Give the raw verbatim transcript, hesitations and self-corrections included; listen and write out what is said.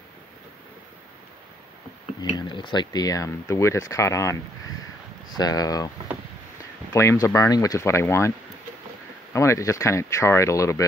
And it looks like the, um, the wood has caught on. So flames are burning, which is what I want. I want it to just kind of char it a little bit.